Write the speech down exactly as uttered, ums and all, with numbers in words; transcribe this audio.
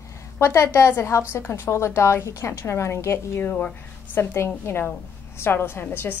What that does, it helps to control the dog. He can't turn around and get you or something, you know, startles him. It's just